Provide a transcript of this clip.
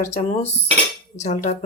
4 চামচ। ঝালটা।